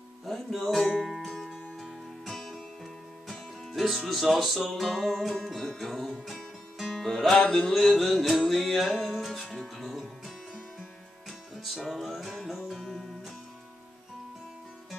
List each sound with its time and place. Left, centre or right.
0.3 s music: centre
2.2 s music: centre
7.3 s music: centre
7.7 s music: centre